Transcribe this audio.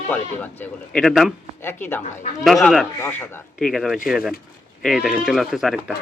Quality বাচ্চা এগুলো। এটার দাম? একই দাম ভাই। 10,000? 10,000। ঠিক আছে ভাই, ছেড়ে দেন। এই দেখেন চলে আসছে আরেকটা।